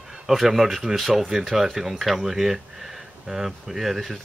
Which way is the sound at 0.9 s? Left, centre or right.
Centre.